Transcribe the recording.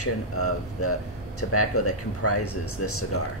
Of the tobacco that comprises this cigar.